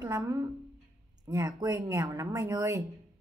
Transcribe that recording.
Lắm, nhà quê nghèo lắm anh ơi.